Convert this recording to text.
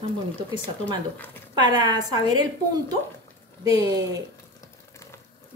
Tan bonito que está tomando. Para saber el punto de